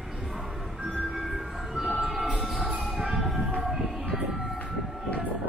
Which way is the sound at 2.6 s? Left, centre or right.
Right.